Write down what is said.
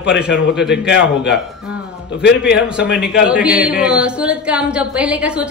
परेशान होते थे क्या होगा। तो फिर भी हम समय निकालते गए। सूरत का हम जब पहले का सोच।